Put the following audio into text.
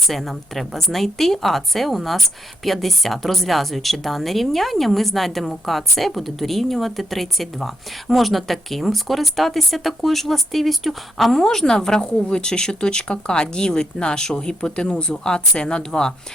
нам треба знайти, АС у нас 50. Розв'язуючи дане рівняння, ми знайдемо КЦ буде дорівнювати 32. Можна таким скористатися такою ж властивістю, а можна, враховуючи, що точка К ділить нашу гіпотенузу АС на 2.